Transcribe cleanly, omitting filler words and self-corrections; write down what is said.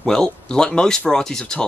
Well, like most varieties of